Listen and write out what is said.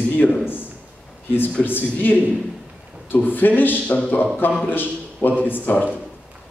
Perseverance. He is persevering to finish and to accomplish what he started.